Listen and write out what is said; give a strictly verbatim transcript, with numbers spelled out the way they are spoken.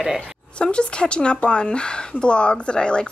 So I'm just catching up on vlogs that I like.